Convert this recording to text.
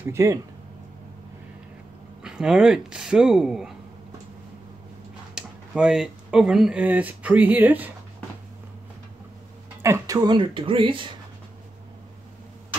We can. Alright, so my oven is preheated at 200 degrees.